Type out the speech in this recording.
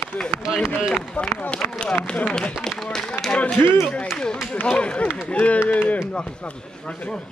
Yeah.